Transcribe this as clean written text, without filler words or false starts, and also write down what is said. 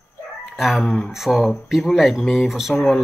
For people like me, for someone